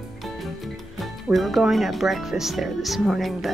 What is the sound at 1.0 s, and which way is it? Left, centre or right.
Speech, centre.